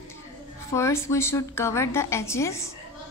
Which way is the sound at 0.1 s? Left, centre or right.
Centre.